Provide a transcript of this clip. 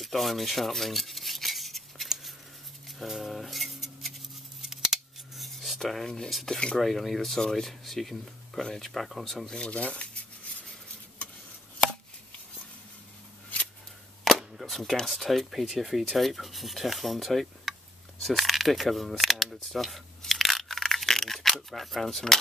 The diamond sharpening stone. It's a different grade on either side, so you can put an edge back on something with that. We've got some gas tape, PTFE tape, or Teflon tape. It's just thicker than the standard stuff. You don't need to put that round cement.